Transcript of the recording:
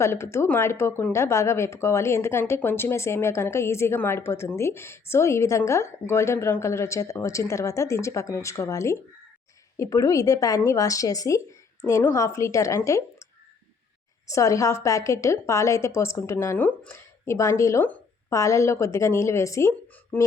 కలుపుతూ మాడిపోకుండా బాగా వేపుకోవాలి. ఎందుకంటే కొంచెమే సేమియా కనుక ఈజీగా మాడిపోతుంది. సో ఈ విధంగా golden brown colour వచ్చిన తర్వాత దించి పక్కన ఉంచుకోవాలి. ఇప్పుడు ఇదే ప్యాన్ని వాష్ చేసి నేను హాఫ్ లీటర్ అంటే sorry half packet పాలు అయితే పోసుకుంటున్నాను. ఈ బాండీలో పాలల్లో కొద్దిగా నీళ్ళు వేసి.